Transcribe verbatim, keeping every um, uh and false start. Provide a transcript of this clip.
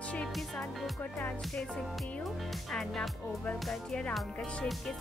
Shape के साथ बो को अटैच कर सकती हो एंड आप ओवल कट या round cut shape के।